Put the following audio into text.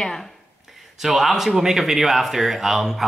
Yeah. So obviously we'll make a video after.